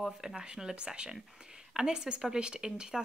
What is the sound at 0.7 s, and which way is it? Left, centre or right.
Speech, right.